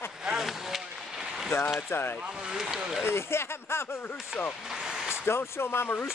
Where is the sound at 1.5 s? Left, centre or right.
Left.